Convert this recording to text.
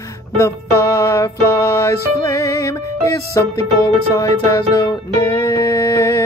The firefly's flame is something for which science has no name.